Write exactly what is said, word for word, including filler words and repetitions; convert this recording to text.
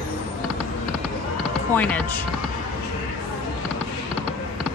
Coinage.